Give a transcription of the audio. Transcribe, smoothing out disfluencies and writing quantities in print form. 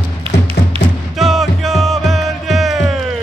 東京ヴェルディ。